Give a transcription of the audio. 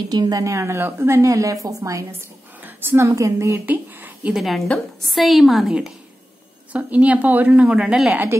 18 തന്നെയാണല്ലോ. ഇത് തന്നെയല്ലേ f of -3? So നമുക്ക് എന്ത് കിട്ടി? ഇത് രണ്ടും സെയിം ആന്ന് കിട്ടി. സോ ഇനി അപ്പോൾ ഒരെണ്ണം കൂടെ ഉണ്ടല്ലേ? അറ്റ്.